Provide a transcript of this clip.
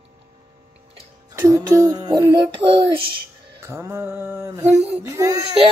Dude, one more push. Come on. One more push.